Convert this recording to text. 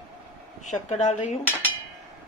शक्कर डाल रही हूँ।